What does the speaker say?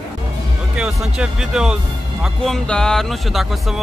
Ok, o să încep video acum, dar nu știu dacă o să mă